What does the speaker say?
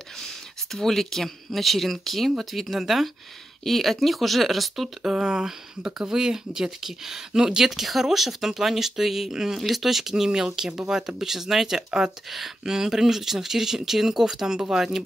Стволики на черенки, вот видно, да? И от них уже растут боковые детки. Ну, детки хорошие в том плане, что и листочки не мелкие. Бывает обычно, знаете, от промежуточных черенков там бывают.